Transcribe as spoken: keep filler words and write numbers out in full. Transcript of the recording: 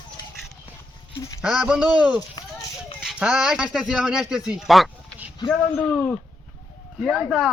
হ্যাঁ বন্ধু, হ্যাঁ আসতেছি, এখন আসতেছি। কিরে বন্ধু, কি আনছা?